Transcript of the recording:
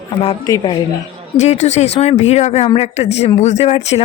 ভাবতেই পারিনি। যেহেতু সেই সময় ভিড় হবে আমরা একটা বুঝতে পারছিলাম।